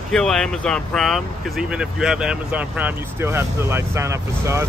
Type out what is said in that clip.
Kill Amazon Prime, because even if you have Amazon Prime, you still have to sign up for Starz.